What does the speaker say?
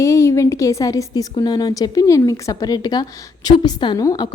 ఏ ఈవెంట్కి ఏ శారీస్ తీసుకున్నాను అని చెప్పి నేను మీకు సపరేట్గా చూపిస్తాను. ఒక